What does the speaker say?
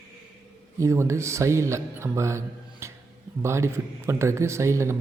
இது வந்து சைடில் நம்ம பாடி ஃபிட் பண்ணுறதுக்கு சைடில் நம்ம.